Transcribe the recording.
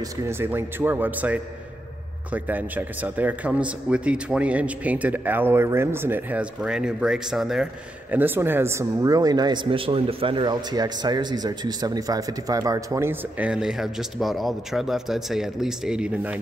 Your screen is a link to our website. Click that and check us out there. It comes with the 20-inch painted alloy rims, and it has brand new brakes on there. And this one has some really nice Michelin Defender LTX tires. These are 275/55 R20s, and they have just about all the tread left. I'd say at least 80 to 90.